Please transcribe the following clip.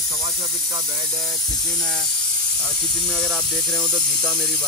6.25 feet का bed है, kitchen है। किचन में अगर आप देख रहे हो तो गीता मेरी।